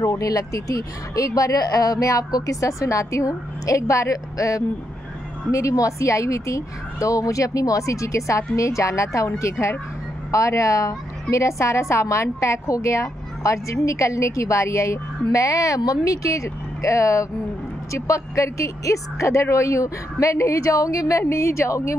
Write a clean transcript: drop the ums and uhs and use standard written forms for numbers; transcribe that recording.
रोने लगती थी। एक बार मैं आपको किस्सा सुनाती हूँ। एक बार मेरी मौसी आई हुई थी, तो मुझे अपनी मौसी जी के साथ में जाना था उनके घर, और मेरा सारा सामान पैक हो गया और जब निकलने की बारी आई, मैं मम्मी के चिपक करके इस कदर रोई हूँ, मैं नहीं जाऊँगी, मैं नहीं जाऊँगी।